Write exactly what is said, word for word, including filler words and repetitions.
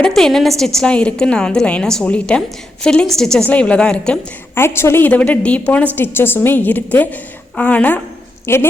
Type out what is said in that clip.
அடுத்து என்னென்ன ஸ்டிச்லாம் இருக்குன்னு நான் வந்து லைனாக சொல்லிட்டேன். ஃபில்லிங் ஸ்டிச்சஸில் இவ்வளோ தான் இருக்குது. ஆக்சுவலி இதை விட டீப்பான ஸ்டிச்சஸுமே இருக்குது. ஆனால் என்னை.